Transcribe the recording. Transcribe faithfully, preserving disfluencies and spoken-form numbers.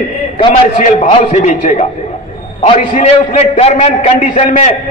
Commercial भाव से बेचेगा। और इसीलिए उसने term and condition में।